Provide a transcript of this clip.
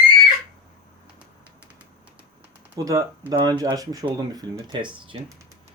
Bu da daha önce açmış olduğum bir filmdi test için.